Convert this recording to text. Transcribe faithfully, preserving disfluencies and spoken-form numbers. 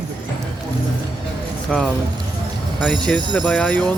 Sağ olun. Yani içerisi de bayağı yoğun.